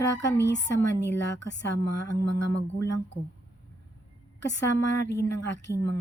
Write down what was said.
Kami sa Manila kasama ang mga magulang ko. Kasama rin ang aking mga